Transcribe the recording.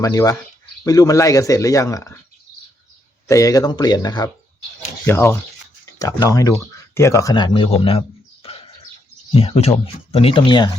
มันดีวะ ไม่รู้มันไล่กันเสร็จหรือยังอ่ะ แต่ยังไงก็ต้องเปลี่ยนนะครับ เดี๋ยวเอา จับน้องให้ดู เทียบกับขนาดมือผมนะครับ เนี่ยผู้ชม ตัวนี้ตัวเมีย